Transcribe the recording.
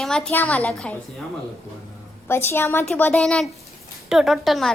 એમાંથી આમાં લખાય. પછી આમાં લખવાના. પછી આમાંથી બધા એના ટોટલમાં.